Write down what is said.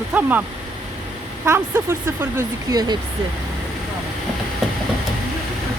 Tamam. Tam 0-0 gözüküyor hepsi.